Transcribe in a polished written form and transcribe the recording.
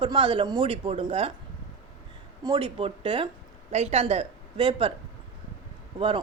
அப்புறமா அதில் மூடி போடுங்க. மூடி போட்டு லைட்டாக அந்த வேப்பர் வரும்.